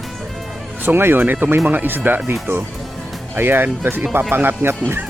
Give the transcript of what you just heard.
So ngayon, ito may mga isda dito. Ayan, tapos ipapangat-ngat mo.